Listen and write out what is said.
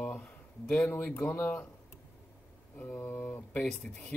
Then we're gonna paste it here.